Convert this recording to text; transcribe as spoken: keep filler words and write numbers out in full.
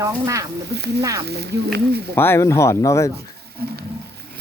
น้องน้ำน่ะไปกินน้ำน่ะยืนอยู่บ่ ไม้มันห่อนเนาะก็